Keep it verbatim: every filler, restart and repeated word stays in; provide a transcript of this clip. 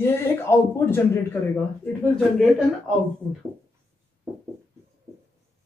ये एक output generate करेगा, it will generate an output.